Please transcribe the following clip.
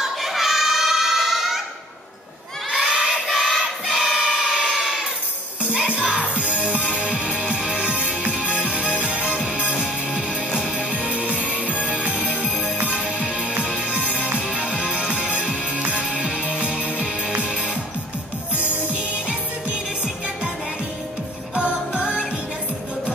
好きで好きで仕方ない。思い出す。